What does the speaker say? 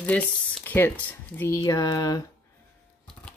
This kit, the